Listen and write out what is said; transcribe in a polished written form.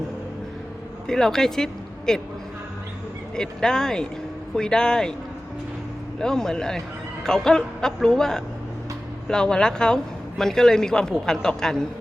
ที่เราใกล้ชิดเอ็ดได้คุยได้ แล้วเหมือนอะไรเขาก็รับรู้ว่า เรารักเขามันก็เลยมีความผูกพันต่อกัน